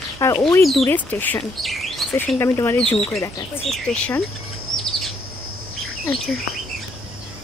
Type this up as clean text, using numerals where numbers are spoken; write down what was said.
আর ওই দূরে স্টেশনটা আমি তোমাদের জুম করে দেখাচ্ছি। স্টেশন। আচ্ছা।